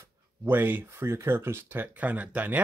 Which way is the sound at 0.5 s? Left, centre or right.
Right.